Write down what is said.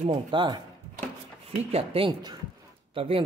Montar, fique atento. Tá vendo?